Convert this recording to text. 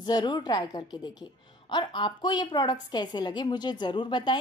ज़रूर ट्राई करके देखें। और आपको ये प्रोडक्ट्स कैसे लगे मुझे ज़रूर बताएं।